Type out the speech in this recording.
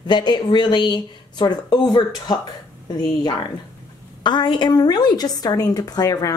that it really sort of overtook the yarn. I am really just starting to play around.